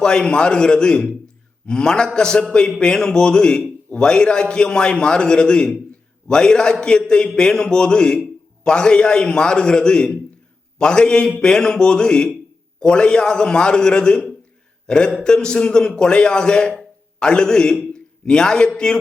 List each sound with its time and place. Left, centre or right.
0.0 s a man's voice: centre